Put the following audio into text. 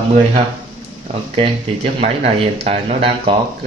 30 ha. Ok, thì chiếc máy này hiện tại nó đang có.